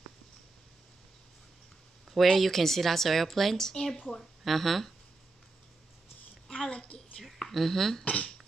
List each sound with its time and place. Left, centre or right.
2.0 s a woman's voice: centre
4.5 s a woman's voice: centre
6.5 s a sound: centre
7.2 s speech: centre
8.0 s speech: left